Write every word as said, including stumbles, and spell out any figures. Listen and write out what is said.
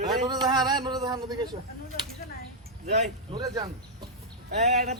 নুরে জাহান, হ্যাঁ, নুরে জাহান, ওদিকে এসো। যাই। নুরে জাহান। এই, একটা।